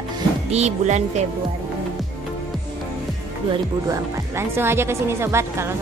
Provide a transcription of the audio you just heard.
di bulan Februari ini 2024. Langsung aja ke sini sobat kalau.